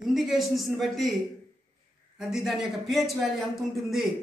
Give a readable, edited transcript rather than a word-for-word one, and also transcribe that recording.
ఇండికేషన్స్ని బట్టి అది దాని యొక్క pH value ఎంత ఉంటుంది.